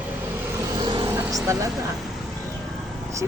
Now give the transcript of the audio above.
Naks talaga. Si